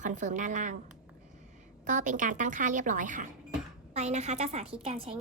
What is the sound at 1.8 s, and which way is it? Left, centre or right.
A woman's voice, right.